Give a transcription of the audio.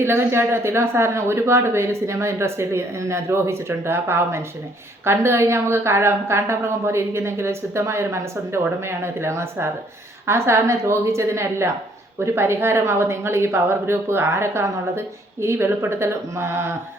തിലകൻ സാറിനെ ഒരുപാട് പേര് സിനിമ ഇൻഡസ്ട്രിയിൽ ദ്രോഹിച്ചിട്ടുണ്ട്. ആ പാവം മനുഷ്യനെ കണ്ടു കഴിഞ്ഞാൽ നമുക്ക് കാണ്ടാമൃഗം പോലെ ഇരിക്കുന്നെങ്കിൽ ശുദ്ധമായൊരു മനസ്സിന്റെ ഉടമയാണ് തിലകൻ സാറ്. ആ സാറിനെ ദ്രോഹിച്ചതിനെല്ലാം ഒരു പരിഹാരമാവും നിങ്ങൾ ഈ പവർ ഗ്രൂപ്പ് ആരൊക്കെയാണെന്നുള്ളത് ഈ വെളിപ്പെടുത്തൽ.